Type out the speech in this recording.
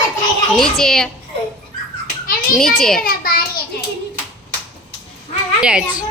નીચે, નીચે. રાજ.